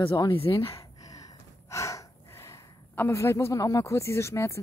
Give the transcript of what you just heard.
Also auch nicht sehen. Aber vielleicht muss man auch mal kurz diese Schmerzen.